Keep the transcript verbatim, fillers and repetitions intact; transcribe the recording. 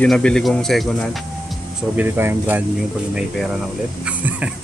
Yung nabili kong second hand. So bili tayong brand new pag may pera na ulit.